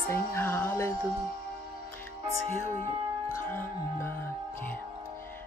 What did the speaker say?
Sing hallelujah till you come again.